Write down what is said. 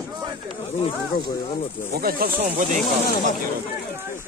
Bo kai thak song bo de ka.